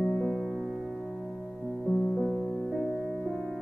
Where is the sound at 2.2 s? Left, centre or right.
Centre.